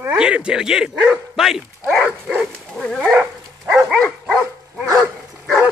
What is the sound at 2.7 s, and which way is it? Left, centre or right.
Dog, centre.